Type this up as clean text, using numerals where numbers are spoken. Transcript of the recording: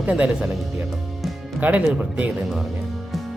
എന്തായാലും സ്ഥലം കിട്ടി കേട്ടോ. കടയിലൊരു പ്രത്യേകത എന്ന് പറഞ്ഞാൽ